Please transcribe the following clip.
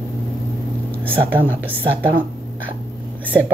Satan, c'est pas.